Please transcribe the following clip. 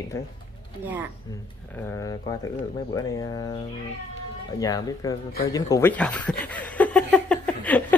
Thử. Dạ. Ừ. Coi thử mấy bữa nay ở nhà không biết có dính Covid không.